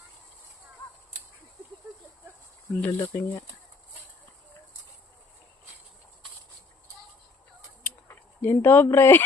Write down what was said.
Ang lalaki nga. Dzień dobry.